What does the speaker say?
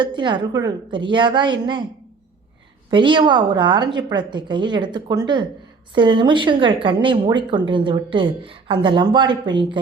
அருகுள் தெரியாதா என்ன? பெரியவா ஒரு ஆரஞ்சு பழத்தை கையில் எடுத்துக்கொண்டு சில நிமிஷங்கள் கண்ணை மூடிக்கொண்டிருந்து விட்டு அந்த லம்பாடி பெண்ணின்